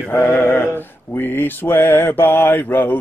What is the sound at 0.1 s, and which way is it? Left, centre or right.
Mantra, left.